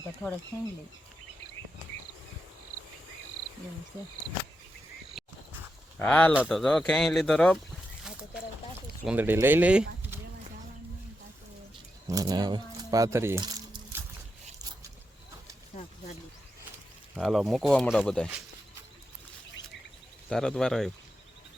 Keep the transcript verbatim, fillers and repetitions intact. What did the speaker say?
તો થોડોક ખેંચી લઈ, એવું છે. હાલો તો જો ખેંચી લીધો રોપ, સુંદડી લઈ લઈ અને હવે પાથરીએ. હાલો, મૂકવા મળો બધા. તારો જ વારો આવ્યો.